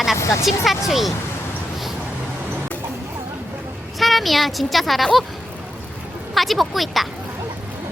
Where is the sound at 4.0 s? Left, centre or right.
Centre.